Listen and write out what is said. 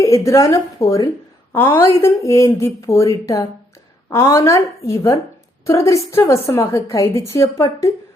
எதிரான போரில் ஆயுதம் ஏந்தி போரிட்டார். ஆனால் இவர் துரதிருஷ்டவசமாக கைது செய்யப்பட்டு